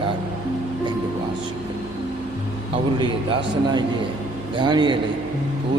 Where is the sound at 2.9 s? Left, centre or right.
Centre.